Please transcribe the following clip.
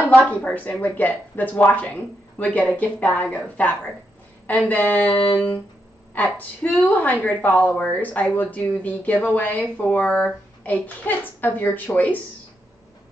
Lucky person would get, that's watching, would get a gift bag of fabric. And then at 200 followers, I will do the giveaway for a kit of your choice.